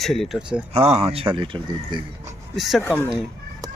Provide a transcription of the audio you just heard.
6 litre से? हाँ, 6 litre दूध देगी, इससे कम नहीं।